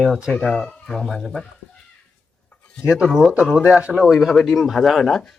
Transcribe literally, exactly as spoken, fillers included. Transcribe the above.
হচ্ছে এটা রং হয়ে যাবে। যেহেতু রোদ, রোদে আসলে ওইভাবে ডিম ভাজা হয় না।